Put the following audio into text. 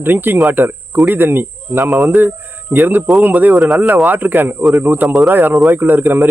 Drinking water, குடி தண்ணி. நம்ம வந்து இங்கேருந்து போகும்போதே ஒரு நல்ல வாட்டர் can ஒரு 150 ரூபா 200 ரூபாய்க்குள்ளே இருக்கிற மாதிரி.